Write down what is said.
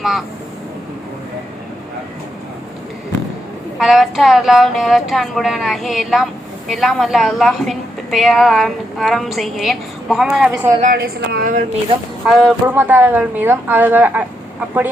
அளவற்ற அருளாளன் நிகரற்ற அன்புடையவனாகிய எல்லாம் எல்லாம் வல்ல அல்லாஹ்வின் பெயரால் ஆரம்பம் செய்கிறேன். முஹம்மது நபி ஸல்லல்லாஹு அலைஹி வஸல்லம் அவர்கள் மீதும் அவர்கள் குடும்பத்தார்கள் மீதும் அவர்கள் அப்படி.